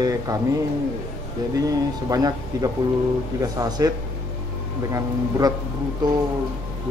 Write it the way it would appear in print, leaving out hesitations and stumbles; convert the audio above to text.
Kami jadi sebanyak 33 saset dengan berat bruto.